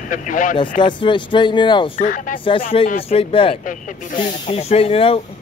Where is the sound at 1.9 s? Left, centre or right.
Left.